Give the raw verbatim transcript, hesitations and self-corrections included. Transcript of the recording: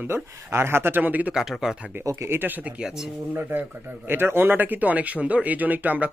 সুন্দর, আর হাতাটার মধ্যে কিন্তু কাটার করা থাকবে। ওকে, এটার সাথে কি আছে? এটার ওড়নাটা কিন্তু অনেক সুন্দর, এই জন্য একটু আমরা।